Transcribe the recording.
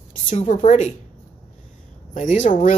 Super pretty. Like, these are really